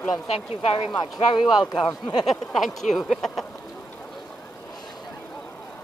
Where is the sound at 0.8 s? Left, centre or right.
Left.